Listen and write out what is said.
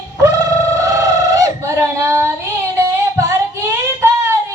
પરણાવીને પારકી.